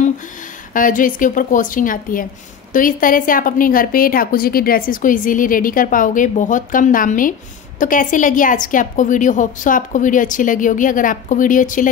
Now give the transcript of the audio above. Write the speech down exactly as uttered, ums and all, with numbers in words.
जो इसके ऊपर कॉस्टिंग आती है। तो इस तरह से आप अपने घर पे ठाकुर जी की ड्रेसेस को इजीली रेडी कर पाओगे बहुत कम दाम में। तो कैसे लगी आज की आपको video? Hope so आपको वीडियो अच्छी लगी होगी। अगर आपको वीडियो अच्छी लगी।